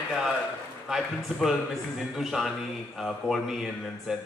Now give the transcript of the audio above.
My principal, Mrs. Indu Shani, called me in and said